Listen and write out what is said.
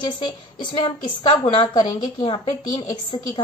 जैसे इसमें हम किसका गुणा करेंगे कि यहाँ पे 3x की घात।